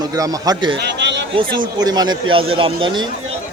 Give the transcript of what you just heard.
গ্রাম হাটে প্রচুর পরিমাণে পেঁয়াজের আমদানি।